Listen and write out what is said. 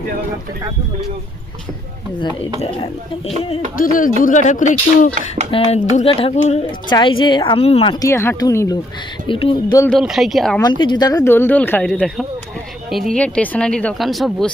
দুর্গা ঠাকুর একটু, দুর্গা ঠাকুর চাই যে আমি মাটি হাঁটু নিল, একটু দোল দোল খাই কি, আমাকে জুতাটা দোল দোল খাই রে। দেখো এদিকে স্টেশনারি দোকান সব বসে।